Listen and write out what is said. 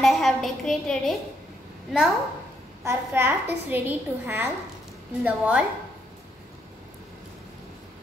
I have decorated it. Now our craft is ready to hang in the wall.